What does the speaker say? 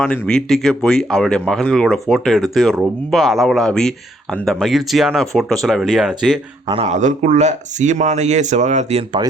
வீட்டுக்கே போய் அவருடைய மகன்களோட ஃபோட்டோ எடுத்து ரொம்ப அளவலாவி அந்த மகிழ்ச்சியான ஃபோட்டோஸ் எல்லாம் வெளியாச்சு. ஆனால் அதற்குள்ள சீமானையே சிவகார்த்திகேயன் பகை.